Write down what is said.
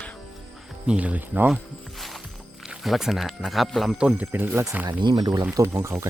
นี่เลยเนาะ ลักษณะนะครับลำต้นจะเป็นลักษณะนี้มาดูลำต้นของเขากัน